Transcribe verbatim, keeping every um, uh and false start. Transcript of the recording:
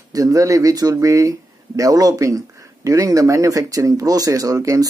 Generally which will be developing during the manufacturing process, or you can.